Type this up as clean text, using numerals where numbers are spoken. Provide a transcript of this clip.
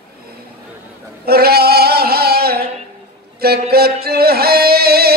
राह तकत है।